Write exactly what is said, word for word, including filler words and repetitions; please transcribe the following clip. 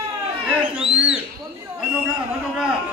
Esse é o juiz. Vai jogar, vai jogar.